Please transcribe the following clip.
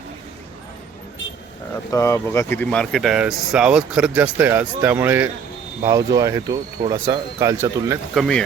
आता बघा किती मार्केट आहे. सावध खरंच जास्त आहे आज, त्यामुळे भाव जो आहे तो थोडासा कालच्या तुलनेत कमी आहे.